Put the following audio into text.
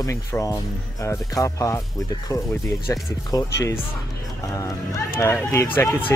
Coming from the car park with the executive coaches, the executive.